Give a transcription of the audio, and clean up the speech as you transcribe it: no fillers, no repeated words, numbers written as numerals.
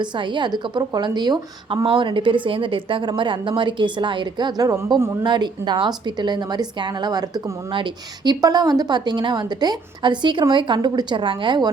பெருசாகி அதுக்கப்புறம் குழந்தையும் அம்மாவும் ரெண்டு பேரும் சேர்ந்து டெத் ஆகிற மாதிரி அந்த மாதிரி கேஸ் எல்லாம் ஆயிருக்கு. அதில் ரொம்ப முன்னாடி இந்த ஹாஸ்பிட்டல் இந்த மாதிரி ஸ்கேனெல்லாம் வரத்துக்கு முன்னாடி. இப்போல்லாம் வந்து பார்த்தீங்கன்னா வந்துட்டு அது சீக்கிரமாகவே கண்டுபிடிச்சிட்றாங்க.